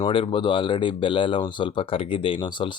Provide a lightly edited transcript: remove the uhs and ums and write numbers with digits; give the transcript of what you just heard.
ನೋಡಿರ್ಬೋದು, ಆಲ್ರೆಡಿ ಬೆಲ್ಲ ಎಲ್ಲ ಒಂದು ಸ್ವಲ್ಪ ಕರಗಿದೆ, ಇನ್ನೊಂದು ಸ್ವಲ್ಪ.